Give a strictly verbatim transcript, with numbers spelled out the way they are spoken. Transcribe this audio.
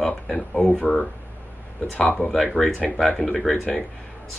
Up and over the top of that gray tank back into the gray tank.